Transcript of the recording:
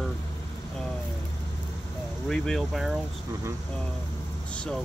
Rebuild barrels. So.